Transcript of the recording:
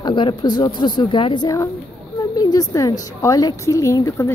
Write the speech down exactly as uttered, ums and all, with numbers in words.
Agora, para os outros lugares é, é bem distante. Olha que lindo quando a